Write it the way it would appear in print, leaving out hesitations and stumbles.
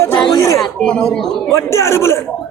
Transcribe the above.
உயிர் ஒட்டி அறுப்புல.